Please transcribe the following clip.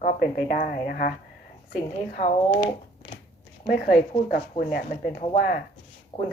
ก็เป็นไปได้นะคะ สิ่งที่เขา ไม่เคยพูดกับคุณเนี่ยมันเป็นเพราะว่าคุณ